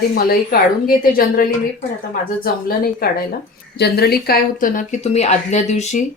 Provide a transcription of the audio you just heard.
मलाई काढून घेते जनरली मी, पण आता माझं जमलं नाही काढायला. जनरली काय होतं ना की तुम्ही आदल्या दिवशी